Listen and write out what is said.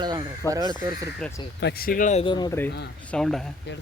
ನೋಡ್ರಿ, ಹೊರಗಡೆ ತೋರಿಸ್ರಿ ಫ್ರೆಂಡ್ಸ್. ಪಕ್ಷಿಗಳ ಇದು ನೋಡ್ರಿ ಸೌಂಡ.